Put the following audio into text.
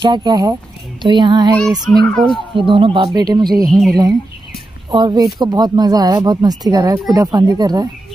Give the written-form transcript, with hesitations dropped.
क्या क्या है। तो यहाँ है ये स्विमिंग पूल, ये दोनों बाप बेटे मुझे यहीं मिले हैं और वेद को बहुत मज़ा आ रहा है, बहुत मस्ती कर रहा है, कूदा फांदी कर रहा है।